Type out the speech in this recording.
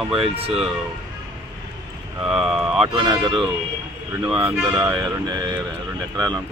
Mobiles auto Nagar 202 ఎకరాలు.